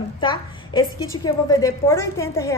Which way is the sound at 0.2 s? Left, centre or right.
Centre.